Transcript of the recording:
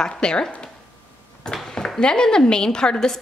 Back there. Then in the main part of this